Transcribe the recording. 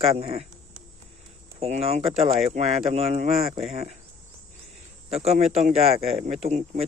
กันฮะ ผงน้องก็จะไหลออกมาจำนวนมากเลยฮะ แล้วก็ไม่ต้องยากเลยไม่ต้องไม่